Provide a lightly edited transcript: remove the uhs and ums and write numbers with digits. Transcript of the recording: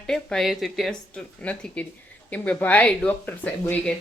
ભાઈએ જે ટેસ્ટ નથી કરી, કેમ કે ભાઈ ડૉક્ટર સાહેબ હોય કે.